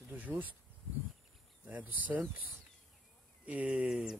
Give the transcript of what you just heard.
Do Justo, né, dos Santos. E